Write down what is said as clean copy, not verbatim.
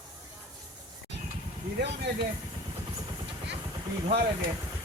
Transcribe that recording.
কি রে এটা কি ঘর এটা?